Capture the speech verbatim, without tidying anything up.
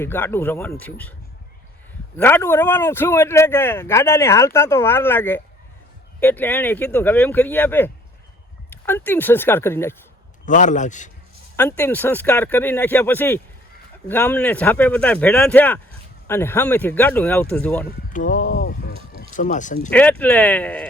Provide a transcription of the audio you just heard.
ગાડું રવાનું થયું છે. ગાડું રવાનું થયું એટલે કે ગાડાને હાલતા તો વાર લાગે. એટલે એણે કીધું કે હવે એમ કરીએ, આપે અંતિમ સંસ્કાર કરી નાખીએ. વાર લાગશે. અંતિમ સંસ્કાર કરી નાખ્યા પછી ગામને ઝાંપે બધા ભેળા થયા અને સામેથી ગાડું આવતું જોવાનું. ઓહો, સમાજ સંચો. એટલે.